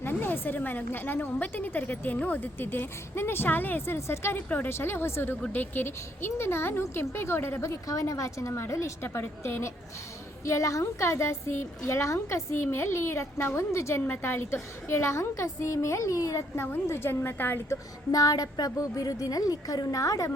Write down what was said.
ನನ್ನ ಹೆಸರು ಮನೋಜ್ಞ. ನಾನು 9ನೇ ತರಗತಿಯನ್ನು ಓದುತ್ತಿದ್ದೇನೆ. ನನ್ನ ಶಾಲೆಯ ಹೆಸರು ಸರ್ಕಾರಿ ಪ್ರೌಢಶಾಲೆ ಹೊಸೂರು ಗುಡ್ಡೇಕೇರಿ. ಇಂದು ನಾನು ಕೆಂಪೇಗೌಡರ ಬಗ್ಗೆ ಕವನ ವಾಚನ ಮಾಡಲು ಇಷ್ಟಪಡುತ್ತೇನೆ. ಯಲಹಂಕ ಸೀಮೆಯಲ್ಲಿ ರತ್ನ ಒಂದು ಜನ್ಮ ತಾಳಿತು. ಯಲಹಂಕ ಸೀಮೆಯಲ್ಲಿ ರತ್ನ ಒಂದು ಜನ್ಮ ತಾಳಿತು. ನಾಡಪ್ರಭು ಬಿರುದಿನಲ್ಲಿ ಕರುನಾಡ.